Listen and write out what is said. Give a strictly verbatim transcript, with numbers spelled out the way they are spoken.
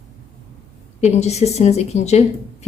Birinci sizsiniz, ikinci.